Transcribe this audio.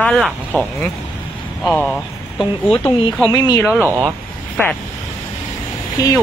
ด้านหลังของ อ๋อตรงนี้เขาไม่มีแล้วเหรอแฟลต ที่อยู่